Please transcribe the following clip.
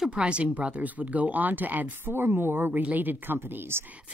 Enterprising Brothers would go on to add four more related companies.